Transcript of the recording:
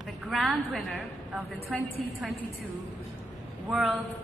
The grand winner of the 2022 World